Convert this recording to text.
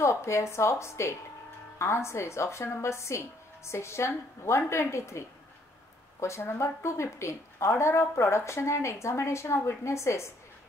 Affairs of state. Answer is option number C, section 123. Question number 215. Order of production and examination of witnesses.